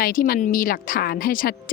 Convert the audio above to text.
ที่มันมีหลักฐานให้ชัดเจ